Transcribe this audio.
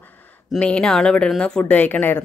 Main ആൾ ഇവിടെ ഇരുന്ന് food കഴിക്കണമായിരുന്നു.